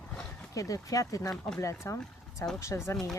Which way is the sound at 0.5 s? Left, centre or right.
Left.